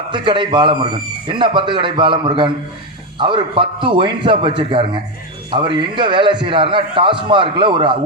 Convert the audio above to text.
10 கடை பாலமுருகன். என்ன 10 கடை பாலமுருகன்? அவர் 10 ஒயின் ஷாப் வச்சிருக்காருங்க. அவர் எங்க வேலை செய்யறாருன்னா டாஸ்மாக்ல ஒரு